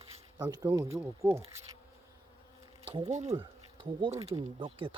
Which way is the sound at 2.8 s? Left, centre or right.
Centre.